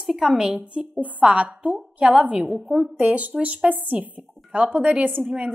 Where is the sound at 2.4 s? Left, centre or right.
Centre.